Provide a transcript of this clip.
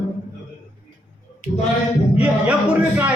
तुतारी यापूर्वी काय?